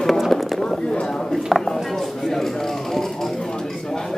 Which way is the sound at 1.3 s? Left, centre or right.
Centre.